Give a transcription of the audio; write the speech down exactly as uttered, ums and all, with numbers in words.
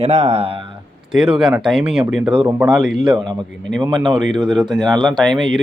ஏன்னா தேர்வுக்கான டைமிங் அப்படின்றது ரொம்ப நாள் இல்லை நமக்கு. மினிமம் என்ன ஒரு இருபது இருபத்தஞ்சி நாள் தான் டைமே.